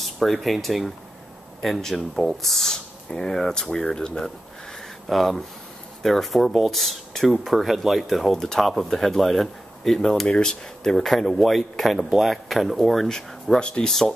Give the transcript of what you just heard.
Spray painting engine bolts. Yeah, that's weird, isn't it? There are 4 bolts, 2 per headlight that hold the top of the headlight in, 8 millimeters. They were kind of white, kind of black, kind of orange, rusty, salt.